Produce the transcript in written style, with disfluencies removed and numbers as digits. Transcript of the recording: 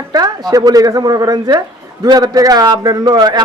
একটা সে বলে গেছে মনে করেন যে 2000 টাকা আপনার।